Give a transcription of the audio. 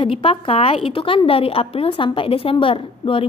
Dipakai itu kan dari April sampai Desember.